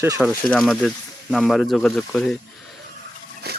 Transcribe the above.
সরাসরি আমাদের নাম্বারে যোগাযোগ করে।